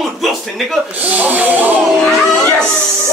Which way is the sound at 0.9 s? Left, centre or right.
Right.